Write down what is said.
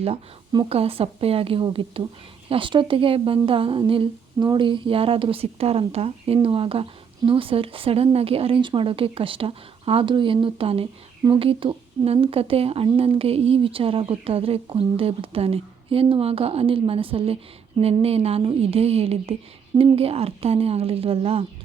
ಮುಖ ಸಪ್ಪೆಯಾಗಿ ಹೋಗಿತ್ತು. ಅಷ್ಟೊತ್ತಿಗೆ ಬಂದ ಅನಿಲ್, ನೋಡಿ ಯಾರಾದರೂ ಸಿಗ್ತಾರಂತ ಎನ್ನುವಾಗ, ನೋ ಸರ್, ಸಡನ್ನಾಗಿ ಅರೇಂಜ್ ಮಾಡೋಕೆ ಕಷ್ಟ ಆದರೂ ಎನ್ನುತ್ತಾನೆ. ಮುಗೀತು ನನ್ನ ಕತೆ, ಅಣ್ಣನಿಗೆ ಈ ವಿಚಾರ ಗೊತ್ತಾದರೆ ಕೊಂದೇ ಬಿಡ್ತಾನೆ ಎನ್ನುವಾಗ ಅನಿಲ್ ಮನಸ್ಸಲ್ಲೇ, ನಿನ್ನೆ ನಾನು ಇದೇ ಹೇಳಿದ್ದೆ, ನಿಮಗೆ ಅರ್ಥನೇ ಆಗಲಿಲ್ವಲ್ಲ.